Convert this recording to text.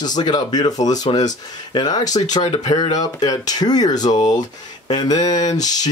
Just look at how beautiful this one is. And I actually tried to pair it up at 2 years old, and then she